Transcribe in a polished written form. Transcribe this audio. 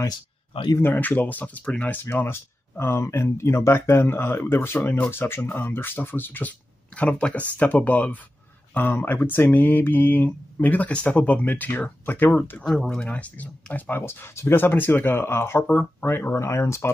Nice. Even their entry-level stuff is pretty nice, to be honest. And, you know, back then, they were certainly no exception. Their stuff was just kind of like a step above. I would say maybe like a step above mid-tier. Like they were really nice. These are nice Bibles. So if you guys happen to see like a Harper, right, or an Iron Spot.